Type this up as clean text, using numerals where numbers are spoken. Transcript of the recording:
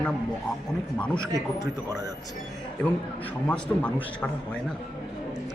না, অনেক মানুষকে একত্রিত করা যাচ্ছে এবং সমাজ তো মানুষ ছাড়া হয় না।